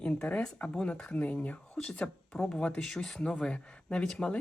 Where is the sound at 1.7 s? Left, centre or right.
Centre.